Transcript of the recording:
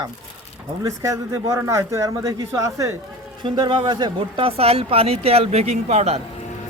Horlicks খায় যদি বড় না হয় তো এর মধ্যে কিছু আছে, সুন্দরভাবে আছে ভুট্টা, চাল, পানি, তেল, বেকিং পাউডার।